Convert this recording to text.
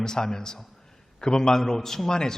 감사하면서 그분만으로 충만해지고.